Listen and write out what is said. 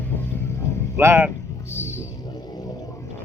Clark.